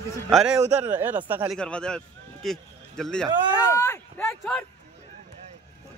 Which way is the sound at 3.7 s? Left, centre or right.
Centre.